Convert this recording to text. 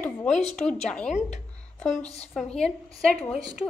Voice to giant. From here, set voice to.